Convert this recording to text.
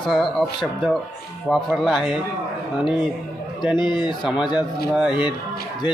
अपशब्द वापरला आहे आणि त्यांनी समाजाला हे.